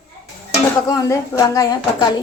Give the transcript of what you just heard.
இந்த பக்கம் வந்து வெங்காயம், தக்காளி.